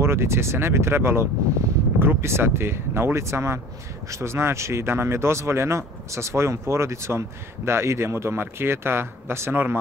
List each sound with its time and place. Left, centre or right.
0.0 s speech: right